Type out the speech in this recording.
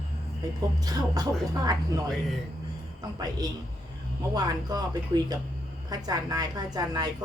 ไปพบเจ้าอาวาสหน่อย ไปเอง ต้องไปเอง เมื่อวานก็ไปคุยกับพระอาจารย์นาย พระอาจารย์นายก็